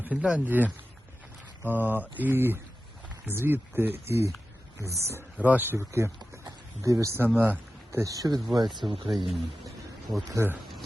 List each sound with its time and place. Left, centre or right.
0.0 s a man's voice: centre; by 5.2 s right
5.4 s a man's voice: right
7.3 s speech: right
7.9 s speech: right
9.1 s speech: centre
10.3 s speech: right